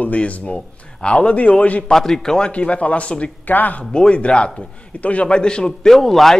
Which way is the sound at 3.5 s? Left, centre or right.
Left.